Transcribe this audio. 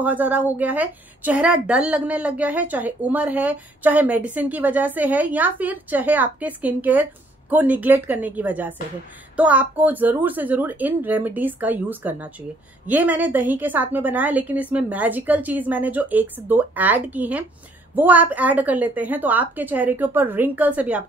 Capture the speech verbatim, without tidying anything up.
बहुत ज्यादा हो गया है, चेहरा डल लगने लग गया है, चाहे उम्र है, चाहे मेडिसिन की वजह से है, या फिर चाहे आपके स्किन केयर को निग्लेक्ट करने की वजह से है, तो आपको जरूर से जरूर इन रेमेडीज का यूज करना चाहिए। ये मैंने दही के साथ में बनाया, लेकिन इसमें मैजिकल चीज मैंने जो एक से दो ऐड की है वो आप ऐड कर लेते हैं तो आपके चेहरे के ऊपर रिंकल से भी आप।